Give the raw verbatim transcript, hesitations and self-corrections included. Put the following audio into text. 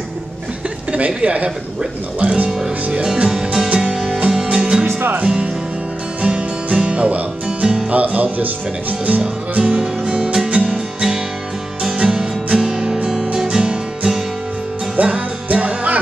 Maybe I haven't written the last verse yet. Freestyle. Oh well, I'll, I'll just finish the song.